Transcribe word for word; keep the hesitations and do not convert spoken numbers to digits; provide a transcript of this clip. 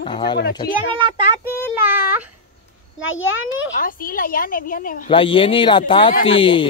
Ajá, la muchacha. Viene la Tati, la... La Jenny. Ah, sí, la Yane viene. La Jenny y la Tati.